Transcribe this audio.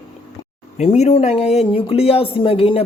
မိမိတို့နိုင်ငံရဲ့နျူကလီးယားစီမံကိန်းနဲ့